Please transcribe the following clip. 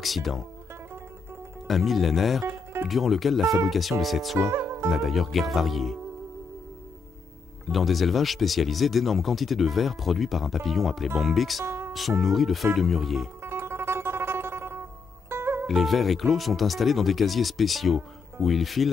Occident. Un millénaire durant lequel la fabrication de cette soie n'a d'ailleurs guère varié. Dans des élevages spécialisés, d'énormes quantités de vers produits par un papillon appelé Bombyx sont nourris de feuilles de mûrier. Les vers éclos sont installés dans des casiers spéciaux où ils filent.